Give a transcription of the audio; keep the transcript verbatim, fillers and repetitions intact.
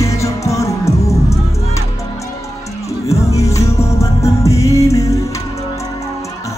깨져버린 룰 조용히 주고받는 비밀.